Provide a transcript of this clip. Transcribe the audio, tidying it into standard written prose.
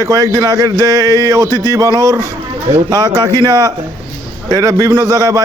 কয়েকদিন আগের যে এই অতিথি বানর কাকিনা, এটা বিভিন্ন জায়গায়।